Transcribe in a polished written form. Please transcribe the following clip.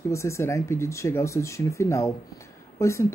Que você será impedido de chegar ao seu destino final. Os sintomas.